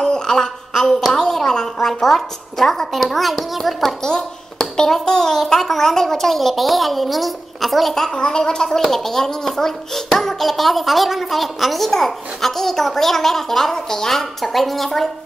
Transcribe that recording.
Al tráiler o al Porsche rojo, pero no al Mini azul, ¿por qué? Pero este estaba acomodando el bocho y le pegué al Mini azul, estaba acomodando el bocho azul y le pegué al Mini azul. ¿Cómo que le pegaste? A ver, vamos a ver, amiguitos, aquí como pudieron ver a Gerardo que ya chocó el Mini azul.